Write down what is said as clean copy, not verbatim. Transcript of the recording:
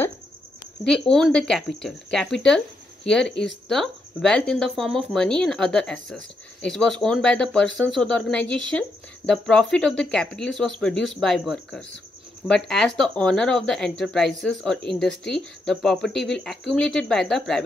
They own the capital. Capital here is the wealth in the form of money and other assets. It was owned by the persons or the organization. The profit of the capitalist was produced by workers. But as the owner of the enterprises or industry, the property will accumulated by the private.